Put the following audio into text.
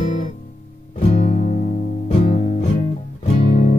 (no speech)